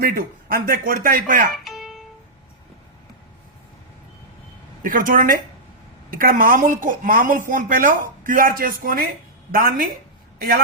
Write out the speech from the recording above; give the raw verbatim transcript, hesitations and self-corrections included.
అంతే, కొడితే అయిపోయా. ఇక్కడ చూడండి, ఇక్కడ మామూలు మామూలు ఫోన్ పేలో క్యూఆర్ చేసుకొని దాన్ని ఎలా.